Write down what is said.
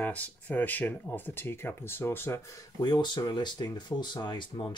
Version of the teacup and saucer. We also are listing the full-sized.